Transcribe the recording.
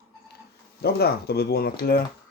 Dobra, to by było na tyle.